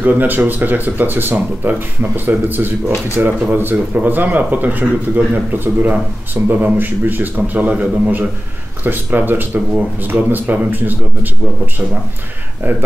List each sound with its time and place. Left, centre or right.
0.0 s speech: right